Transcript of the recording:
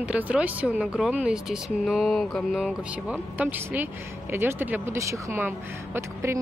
Разросся, он огромный, здесь много-много всего, в том числе и одежда для будущих мам. Вот, к примеру,